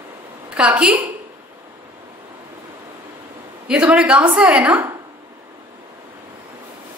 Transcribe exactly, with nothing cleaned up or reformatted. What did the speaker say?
काकी, ये तुम्हारे गांव से है ना?